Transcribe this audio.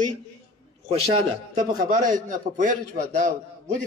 دوی خوشاله. ته په خبره په پوهېږې چې دا ولې.